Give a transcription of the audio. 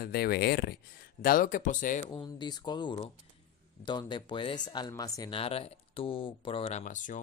DVR, dado que posee un disco duro donde puedes almacenar tu programación.